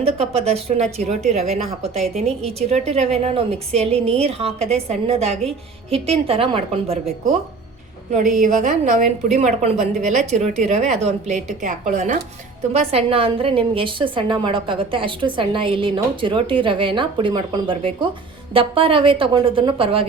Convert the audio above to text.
ಒಂದು ಕಪ್ಪದಷ್ಟು ನಾ ಚಿರೋಟಿ ರವೆನ ಹಾಕೋತಾ ಇದ್ದೀನಿ. ಈ ಚಿರೋಟಿ ರವೆನ ನಾವು ಮಿಕ್ಸಿಯಲ್ಲಿ ನೀರು ಹಾಕದೆ ಸಣ್ಣದಾಗಿ ಹಿಟ್ಟಿನ ಥರ ಮಾಡ್ಕೊಂಡು ಬರಬೇಕು. ನೋಡಿ, ಇವಾಗ ನಾವೇನು ಪುಡಿ ಮಾಡ್ಕೊಂಡು ಬಂದಿವೆಲ್ಲ ಚಿರೋಟಿ ರವೆ, ಅದು ಒಂದು ಪ್ಲೇಟಕ್ಕೆ ಹಾಕೊಳ್ಳೋಣ. ತುಂಬ ಸಣ್ಣ ಅಂದರೆ ನಿಮ್ಗೆ ಎಷ್ಟು ಸಣ್ಣ ಮಾಡೋಕ್ಕಾಗುತ್ತೆ ಅಷ್ಟು ಸಣ್ಣ ಇಲ್ಲಿ ನಾವು ಚಿರೋಟಿ ರವೆನ ಪುಡಿ ಮಾಡ್ಕೊಂಡು ಬರಬೇಕು. ದಪ್ಪ ರವೆ ತೊಗೊಂಡಿದ್ರು ಪರವಾಗಿಲ್ಲ.